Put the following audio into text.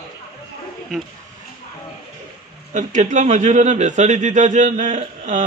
કેટલા મજૂરોને બેસાડી દીધા છે અને?